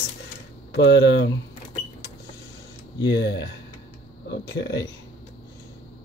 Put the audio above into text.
But yeah, okay.